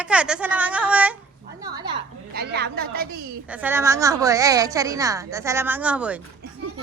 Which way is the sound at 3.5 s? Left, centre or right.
Centre.